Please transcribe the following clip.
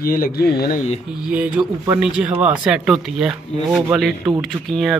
ये लगी हुई है ना, ये जो ऊपर नीचे हवा सेट होती है वो वाली टूट चुकी हैं।